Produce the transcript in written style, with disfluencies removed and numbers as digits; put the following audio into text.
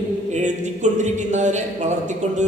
എഴുതിക്കൊണ്ടിരിക്കുന്നവരെ വളർത്തിക്കൊണ്ട്.